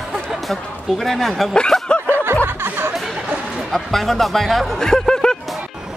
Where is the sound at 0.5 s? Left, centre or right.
Centre.